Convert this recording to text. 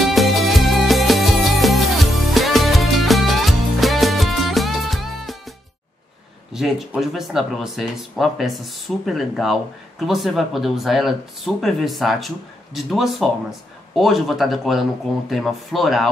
Gente, hoje eu vou ensinar pra vocês uma peça super legal que você vai poder usar ela super versátil de duas formas. Hoje eu vou estar decorando com o tema floral.